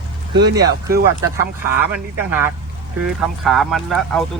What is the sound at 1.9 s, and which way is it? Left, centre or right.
Speech, centre.